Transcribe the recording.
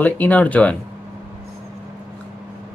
Inner join.